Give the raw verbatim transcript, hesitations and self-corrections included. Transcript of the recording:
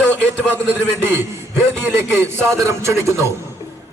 ഏറ്റുവാങ്ങുന്നതിന് വേണ്ടി വേദിയിലേക്ക് സാദരം ക്ഷണിക്കുന്നു.